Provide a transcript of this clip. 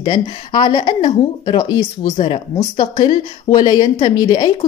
على أنه رئيس وزراء مستقل ولا ينتمي لأي.